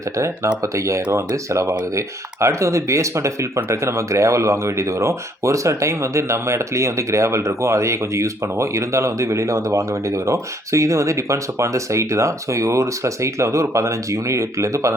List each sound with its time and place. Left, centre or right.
0.2 s speech: right